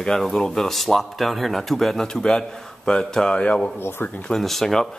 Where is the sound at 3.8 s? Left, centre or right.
Left.